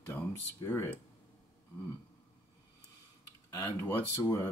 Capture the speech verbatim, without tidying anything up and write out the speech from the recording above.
Dumb spirit. Mm. And whatsoever.